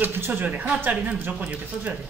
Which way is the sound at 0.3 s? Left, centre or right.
Right.